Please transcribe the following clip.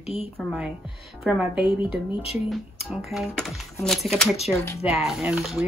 D for my baby Dimitri. Okay, I'm gonna take a picture of that and